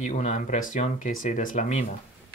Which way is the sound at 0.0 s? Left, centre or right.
Left.